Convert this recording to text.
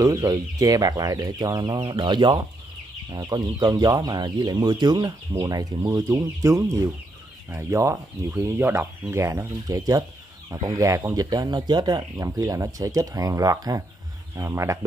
Lưới rồi che bạt lại để cho nó đỡ gió. Có những cơn gió mà với lại mưa chướng đó, mùa này thì mưa chướng nhiều, gió nhiều khi gió độc con gà nó cũng sẽ chết. Mà con gà con vịt đó nó chết á, nhằm khi là nó sẽ chết hàng loạt ha. Mà đặc biệt.